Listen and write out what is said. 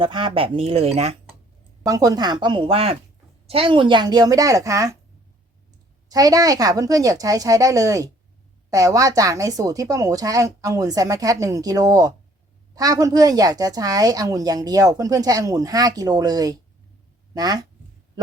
ภาพแบบนี้เลยนะ บางคนถามป้าหมูว่า ใช้องุ่นอย่างเดียวไม่ได้เหรอคะ ใช้ได้ค่ะเพื่อนๆอยากใช้ใช้ได้เลย แต่ว่าจากในสูตรที่ป้าหมูใช้องุ่นไซมาแคท1กิโล ถ้าเพื่อนๆอยากจะใช้องุ่นอย่างเดียว เพื่อนๆใช้องุ่น5กิโลเลยนะ